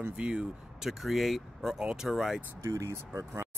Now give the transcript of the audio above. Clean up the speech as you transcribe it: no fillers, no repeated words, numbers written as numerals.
View to create or alter rights, duties, or crimes.